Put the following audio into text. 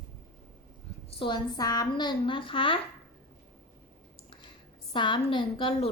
ส่วน 31 นะคะ 31 ก็หลุด